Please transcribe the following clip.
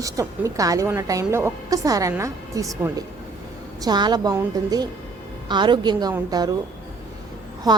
ఇష్టం, మీ ఖాళీ ఉన్న టైంలో ఒక్కసారన్నా తీసుకోండి, చాలా బాగుంటుంది, ఆరోగ్యంగా ఉంటారు.